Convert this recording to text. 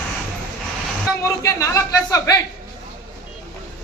3ಕ್ಕೆ 4 less wait.